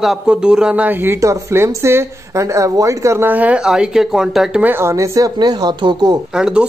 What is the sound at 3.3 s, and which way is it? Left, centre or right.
Speech, centre.